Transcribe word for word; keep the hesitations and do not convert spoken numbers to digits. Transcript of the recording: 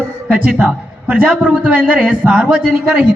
ಖಚಿತ. ಪ್ರಜಾಪ್ರಭುತ್ವ ಎಂದರೆ ಸಾರ್ವಜನಿಕರ.